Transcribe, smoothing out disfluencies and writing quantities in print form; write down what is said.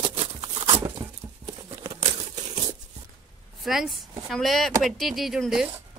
Friends, നമ്മള് പെട്ടി ഇട്ടിട്ടുണ്ട്.